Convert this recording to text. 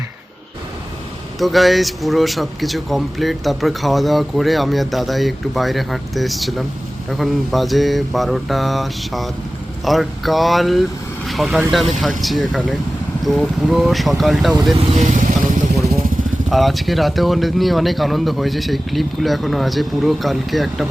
তো গাইজ, পুরো সব কিছু কমপ্লিট। তারপর খাওয়া দাওয়া করে আমি আর দাদাই একটু বাইরে হাঁটতে এসেছিলাম। এখন বাজে 12টা 7। আর কাল সকালটা আমি থাকছি এখানে, তো পুরো সকালটা ওদের নিয়েই আনন্দ করব। আর আজকে রাতেও ওদের নিয়ে অনেক আনন্দ হয়েছে, সেই ক্লিপগুলো এখনও আছে। পুরো কালকে একটা।